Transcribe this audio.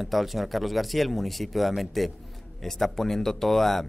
El señor Carlos García, el municipio obviamente está poniendo toda